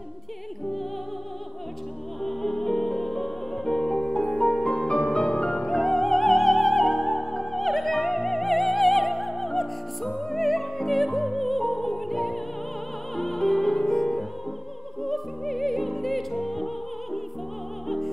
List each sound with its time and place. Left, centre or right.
2.2 s music: centre
4.2 s music: left
4.5 s music: centre
5.7 s opera: centre
13.1 s music: centre